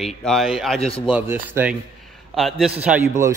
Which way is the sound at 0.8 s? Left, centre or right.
Left.